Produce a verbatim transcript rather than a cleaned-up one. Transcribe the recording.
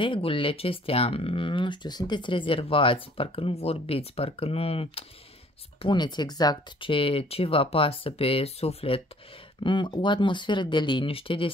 Regulile acestea, nu știu, sunteți rezervați, parcă nu vorbiți, parcă nu spuneți exact ce, ce vă apasă pe suflet. O atmosferă de liniște, de